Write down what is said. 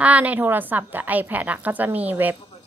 ถ้าในโทรศัพท์กับ iPad อะก็จะมีเว็บ